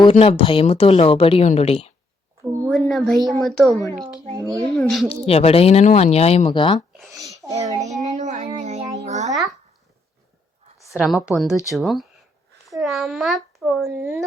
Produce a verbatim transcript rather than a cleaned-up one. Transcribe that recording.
పూర్ణ భయముతో లోబడి ఉండుడి. పూర్ణ భయముతో వణికి ఎవడైనను అన్యాయముగా ఎవడైనను అన్యాయముగా శ్రమ పొందుచు శ్రమ పొందు.